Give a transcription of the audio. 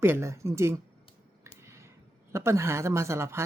ปลี่ยนเลยจริง ๆ แล้วปัญหาจะมาสารพัด